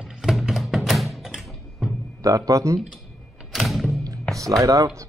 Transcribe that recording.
That button, slide out.